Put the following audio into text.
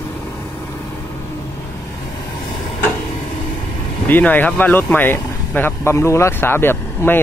ดีหน่อยครับว่ารถใหม่นะครับบำรุงรักษาแบบไม่